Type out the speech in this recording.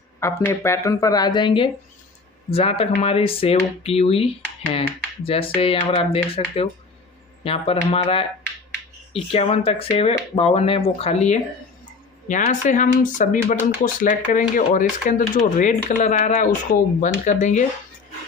अपने पैटर्न पर आ जाएंगे जहाँ तक हमारी सेव की हुई है। जैसे यहाँ पर आप देख सकते हो, यहाँ पर हमारा 51 तक सेव है, 52 है वो खाली है। यहाँ से हम सभी बटन को सिलेक्ट करेंगे और इसके अंदर जो रेड कलर आ रहा है उसको बंद कर देंगे।